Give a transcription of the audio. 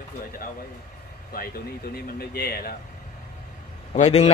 เผื่อจะเอาไว้ใส่ตัวนี้ตัวนี้มันไม่แย่แล้ว เอาไว้ดึง